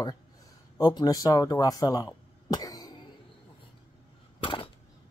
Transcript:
Open the shower door, I fell out.